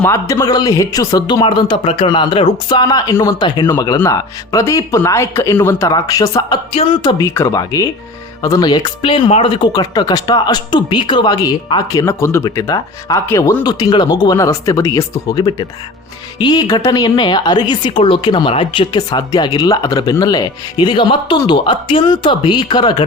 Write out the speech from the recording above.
ಮಾಧ್ಯಮಗಳಲ್ಲಿ ಹೆಚ್ಚು ಸದ್ದು ಮಾಡಿದಂಥ ಪ್ರಕರಣ ಅಂದ್ರೆ ರುಕ್ಸಾನಾ ಎನ್ನುವಂಥ ಹೆಣ್ಣು ಮಗಳನ್ನ ಪ್ರದೀಪ್ ನಾಯಕ್ ಎನ್ನುವಂಥ ರಾಕ್ಷಸ ಅತ್ಯಂತ ಭೀಕರವಾಗಿ, ಅದನ್ನು ಎಕ್ಸ್ಪ್ಲೇನ್ ಮಾಡೋದಕ್ಕೂ ಕಷ್ಟ ಕಷ್ಟ, ಅಷ್ಟು ಭೀಕರವಾಗಿ ಆಕೆಯನ್ನು ಕೊಂದು ಬಿಟ್ಟಿದ್ದ. ಆಕೆಯ 1 ತಿಂಗಳ ಮಗುವನ್ನ ರಸ್ತೆ ಬದಿ ಎಸ್ದು ಹೋಗಿಬಿಟ್ಟಿದ್ದ. ಈ ಘಟನೆಯನ್ನೇ ಅರಗಿಸಿಕೊಳ್ಳೋಕೆ ನಮ್ಮ ರಾಜ್ಯಕ್ಕೆ ಸಾಧ್ಯ ಆಗಿಲ್ಲ. ಅದರ ಬೆನ್ನಲ್ಲೇ ಇದೀಗ ಮತ್ತೊಂದು ಅತ್ಯಂತ ಭೀಕರ.